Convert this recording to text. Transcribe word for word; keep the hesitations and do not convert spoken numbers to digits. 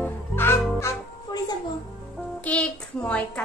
আহ, আহ, পৰি যাব। কেক মই।